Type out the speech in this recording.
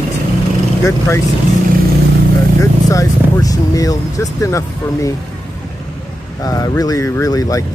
Good prices. A good sized portion meal, just enough for me. Really, really like